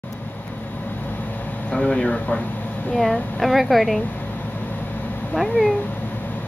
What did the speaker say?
Tell me when you're recording. Yeah, I'm recording. Maru.